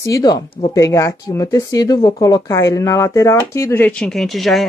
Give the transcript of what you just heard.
Tecido, ó. Vou pegar aqui o meu tecido, vou colocar ele na lateral aqui, do jeitinho que a gente já